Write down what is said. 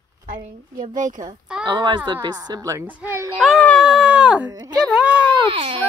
I mean, you're Baker. Otherwise they'd be siblings. Hello. Ah! Get out!